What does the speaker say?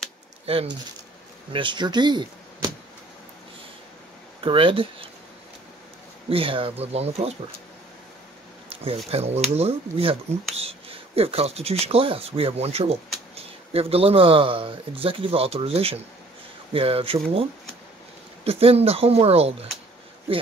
And Mr. T. Grid. We have Live Long and Prosper. We have Panel Overload. We have Oops. We have Constitution Class. We have One Tribble. We have Dilemma, Executive Authorization. We have Triple One. Defend Homeworld. We